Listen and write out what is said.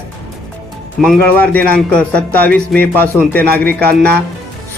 मंगळवार दिनांक 27 मे पासून ते नागरिकांना.